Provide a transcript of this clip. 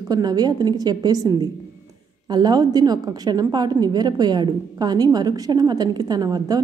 తెలుసుకున్నవి అతనికి చెప్పేసింది. అల్లావుద్దీన్ ఒక్క క్షణం పాటు నివ్వెరపోయాడు. కానీ మరుక్షణం అతనికి తన వద్ద.